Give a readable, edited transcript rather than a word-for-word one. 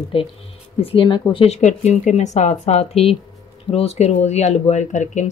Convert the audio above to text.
इसलिए मैं कोशिश करती हूँ कि मैं साथ साथ ही रोज़ के रोज़ ही आलू बॉयल करके।